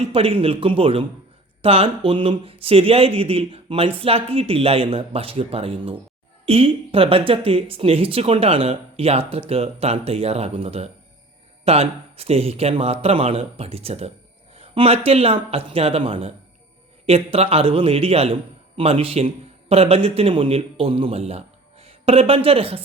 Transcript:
പടിയിൽ നിൽക്കുമ്പോഴും താൻ ഒന്നും ശരിയായ രീതിയിൽ മനസ്സിലാക്കിയിട്ടില്ല എന്ന് ബഷീർ പറയുന്നു. ഈ പ്രപഞ്ചത്തെ സ്നേഹിച്ചുകൊണ്ടാണ് യാത്രക്ക് താൻ തയ്യാറാകുന്നത്. താൻ സ്നേഹിക്കാൻ മാത്രമാണ് പഠിച്ചത്. മറ്റെല്ലാം അജ്ഞാതമാണ്. എത്ര അറിവ് നേടിയാലും മനുഷ്യൻ പ്രപഞ്ചത്തിന് മുന്നിൽ ഒന്നുമല്ല. പ്രപഞ്ച.